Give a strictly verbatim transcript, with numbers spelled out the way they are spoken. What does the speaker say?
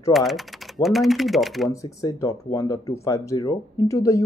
Try one nine two dot one six eight dot one dot two five zero into the